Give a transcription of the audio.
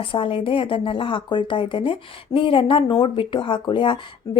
ಮಸಾಲೆ ಇದೆ, ಅದನ್ನೆಲ್ಲ ಹಾಕ್ಕೊಳ್ತಾ ಇದ್ದೇನೆ. ನೀರನ್ನು ನೋಡಿಬಿಟ್ಟು ಹಾಕ್ಕೊಳ್ಳಿ.